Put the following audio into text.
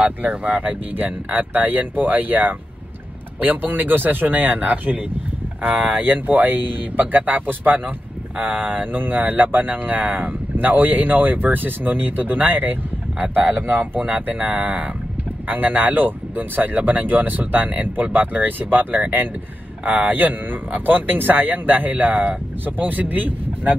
Butler, mga kaibigan. At yan po ay yan pong negosasyon na yan actually. Yan po ay pagkatapos pa, no, nung laban ng Naoya Inoue versus Nonito Donaire. At alam naman po natin na ang nanalo dun sa laban ng Jonas Sultan and Paul Butler ay si Butler. And yun, konting sayang dahil supposedly nag